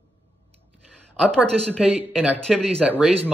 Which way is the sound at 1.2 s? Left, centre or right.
Centre.